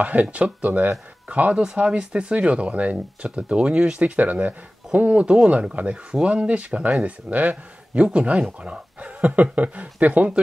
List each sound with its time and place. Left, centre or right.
0.0 s speech: right